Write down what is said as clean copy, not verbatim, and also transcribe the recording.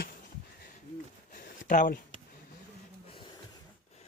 Travel.